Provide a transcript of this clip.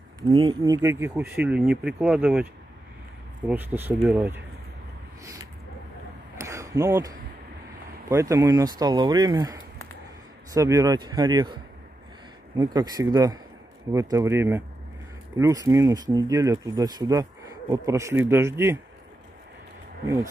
Никаких усилий не прикладывать, просто собирать. Ну вот, поэтому и настало время собирать орех. Мы, как всегда, в это время плюс-минус неделя туда-сюда. Вот прошли дожди. И вот.